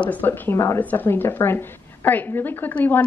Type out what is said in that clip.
This look came out. It's definitely different. All right, really quickly want